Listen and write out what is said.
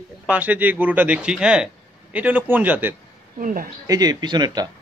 পাশে যে গরুটা দেখছি, হ্যাঁ, এটা হলো কোন জাতের? কোনটা? এই যে পিছনেরটা।